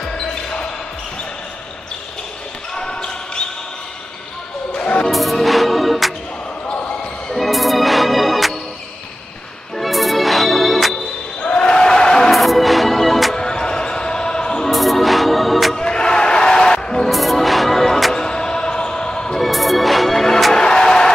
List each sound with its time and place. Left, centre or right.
2.7 s basketball bounce: centre
4.7 s music: left
5.1 s music: centre
7.3 s music: centre
9.8 s music: centre
11.4 s a sound: left
12.3 s music: centre
13.4 s basketball bounce: centre
14.7 s music: centre
15.8 s a sound: left
17.1 s music: centre
18.1 s music: centre
19.3 s music: centre
20.5 s music: centre